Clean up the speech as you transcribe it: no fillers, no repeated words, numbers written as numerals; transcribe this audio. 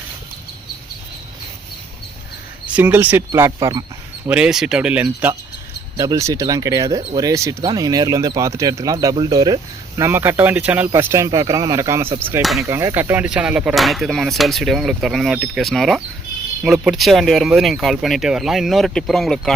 Single seat platform, ஒரே seat அப்படியே லென்த்தாக, டபுள் சீட்டெல்லாம் கிடையாது, ஒரே சீட்டு தான். நீங்கள் நேரில் வந்து பார்த்துட்டே எடுத்துக்கலாம். Double door. நம்ம கட்டவண்டி channel first time பார்க்குறவங்க மறக்காமல் சப்ஸ்கிரைப் பண்ணிக்கோங்க. கட்டவண்டி சேனலில் போடுற அனைத்து விதமான சேல்ஸ் வீடியோ உங்களுக்கு தொடர்ந்து நோட்டிஃபிகேஷன் வரும். உங்களுக்கு பிடிச்ச வண்டி வரும்போது நீங்கள் கால் பண்ணிகிட்டே வரலாம். இன்னொரு டிப்பரும் உங்களுக்கு.